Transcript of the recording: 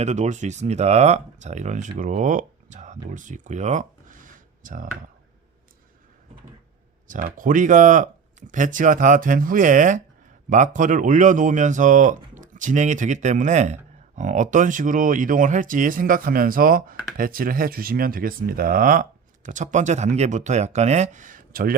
놓을 수 있습니다. 자, 이런 식으로 자, 놓을 수 있고요. 자, 고리가 배치가 다 된 후에 마커를 올려 놓으면서 진행이 되기 때문에 어떤 식으로 이동을 할지 생각하면서 배치를 해 주시면 되겠습니다. 첫 번째 단계부터 약간의 전략.